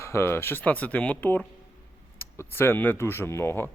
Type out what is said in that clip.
16-й мотор, це не дуже много.